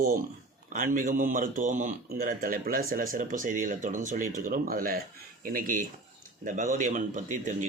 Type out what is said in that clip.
ஓம் ஆன்மீகமும் மருத்துவமும்ங்கிற தலைப்பில் சில சிறப்பு செய்திகளை தொடர்ந்து சொல்லிகிட்டு இருக்கிறோம். அதில் இன்றைக்கி இந்த பகவதி அம்மன் பற்றி தெரிஞ்சு.